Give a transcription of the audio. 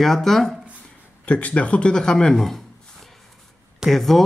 Γάτα, το 68 το είδα χαμένο. Εδώ.